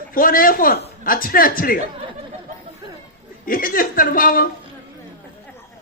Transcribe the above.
ఫోనే ఫోన్, అచ్చడే అచ్చడిగా. ఏం చేస్తాడు బాబు?